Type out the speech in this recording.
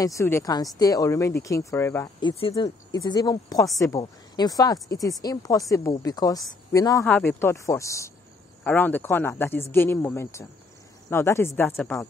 Too, they can stay or remain the king forever. It is even possible. In fact, it is impossible because we now have a third force around the corner that is gaining momentum. Now, that is that about.